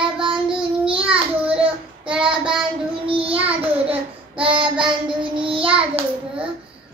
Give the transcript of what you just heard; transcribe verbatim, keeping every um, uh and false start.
बांधून या दोर, गळा बांधून या दोर, गळा बांधून या दोर.